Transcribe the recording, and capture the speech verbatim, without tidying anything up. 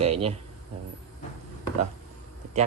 Kệ nha. Rồi. Test.